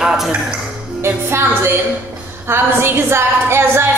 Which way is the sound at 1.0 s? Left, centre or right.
Right.